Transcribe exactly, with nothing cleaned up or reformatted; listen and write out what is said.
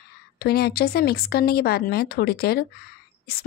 तो इन्हें अच्छे से मिक्स करने के बाद में थोड़ी देर।